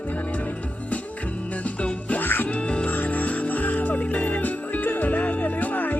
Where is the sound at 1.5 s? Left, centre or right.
Left.